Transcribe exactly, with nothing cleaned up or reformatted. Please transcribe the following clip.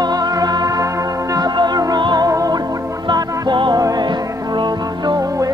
Another road, that boy from nowhere.